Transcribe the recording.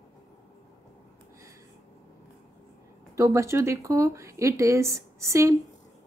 तो बच्चों देखो, it is same.